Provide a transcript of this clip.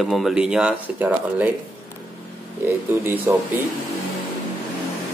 Membelinya secara online, yaitu di Shopee.